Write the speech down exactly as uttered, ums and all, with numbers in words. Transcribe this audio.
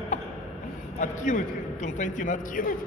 Откинуть, Константин, откинуть.